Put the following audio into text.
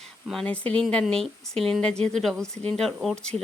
মানে সিলিন্ডার নেই, সিলিন্ডার যেহেতু ডবল সিলিন্ডার ওর ছিল।